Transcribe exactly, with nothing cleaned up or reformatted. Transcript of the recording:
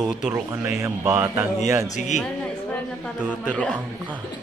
Tuturo ka na yan, batang yan. Sige. Smile na, smile na para Tuturoan ka.